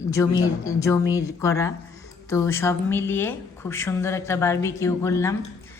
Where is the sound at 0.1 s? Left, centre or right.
Centre.